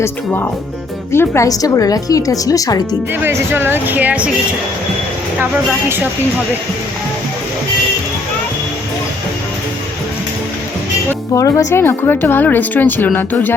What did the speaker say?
Just wow. এগুলোর প্রাইসটা বলে রাখি, এটা ছিল 3.5। পেয়েছে, চলো খেয়ে আসি কিছু, তারপর বাকি শপিং হবে। বড় বাজারে না খুব একটা ভালো রেস্টুরেন্ট ছিল না, তো।